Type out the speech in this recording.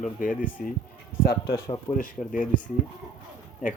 ধুয়ে দিছি, চারটা সব পরিষ্কার দিয়ে দিছি।